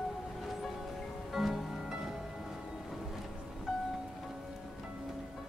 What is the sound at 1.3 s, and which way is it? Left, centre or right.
Music, centre.